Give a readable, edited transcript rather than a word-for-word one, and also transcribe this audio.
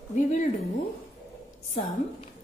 We will do some